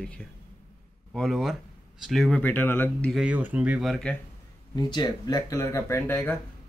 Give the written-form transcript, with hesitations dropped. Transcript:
देखिए, all over sleeve में pattern अलग दी गई है, उसमें भी वर्क है। नीचे ब्लैक कलर का पैंट आएगा।